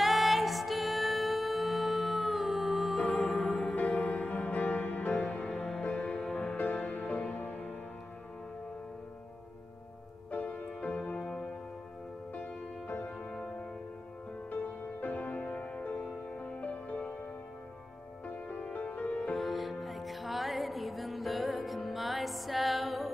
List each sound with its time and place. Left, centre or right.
0.0 s music: centre
3.7 s music: left
6.5 s music: left
10.8 s music: left
12.4 s music: left
13.3 s music: centre
14.5 s music: left
18.2 s music: left
19.3 s music: centre